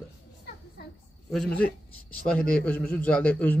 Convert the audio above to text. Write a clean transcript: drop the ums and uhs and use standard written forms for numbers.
Özümüzü islah edək, özümüzü düzəldək, özümüz.